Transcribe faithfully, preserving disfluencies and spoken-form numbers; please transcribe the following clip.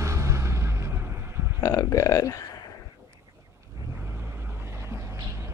Oh, God.